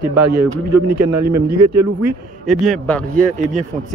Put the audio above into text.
Baryè Repiblik Dominikèn nan li menm li rete louvri, ebyen baryè, ebyen fwontyè.